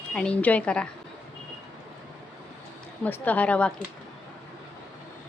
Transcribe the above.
आणि एन्जॉय करा. मस्त हा रवा केक.